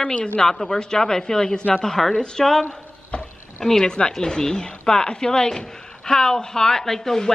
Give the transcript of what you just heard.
Farming is not the worst job. I feel like it's not the hardest job. I mean, it's not easy, but I feel like how hot, like the